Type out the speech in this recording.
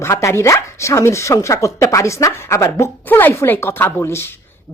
ভাতারিরা স্বামীর সংসার করতে পারিস না, আবার বুক ফুলাই ফুলাই কথা বলিস।